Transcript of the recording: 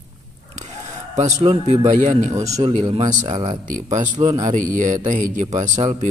Faslun fi bayani usulil mas'alati. Faslun ari ieu eta hiji pasal fi.